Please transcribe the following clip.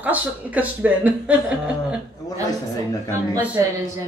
بقاش الكرش تبان. والله يسهل علينا كاملين. الله يسهل على الجميع.